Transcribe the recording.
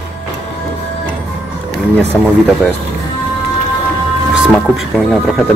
Niesamowite to jest. W smaku przypomina trochę te